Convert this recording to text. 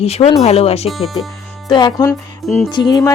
ভীষণ ভালোবাসে খেতে। তো এখন চিংড়ি মাছ।